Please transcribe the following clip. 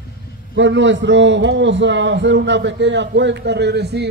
Con nuestro, vamos a hacer una pequeña cuenta regresiva.